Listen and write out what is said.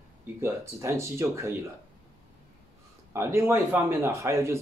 一个紫檀漆就可以了。另外一方面呢，还有就是。